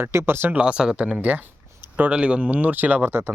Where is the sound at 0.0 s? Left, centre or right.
Right.